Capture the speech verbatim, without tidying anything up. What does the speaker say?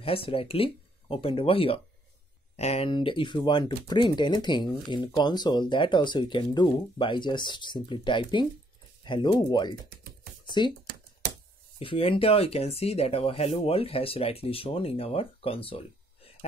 Has rightly opened over here. And if you want to print anything in console, that also you can do by just simply typing hello world. See, if you enter, you can see that our hello world has rightly shown in our console.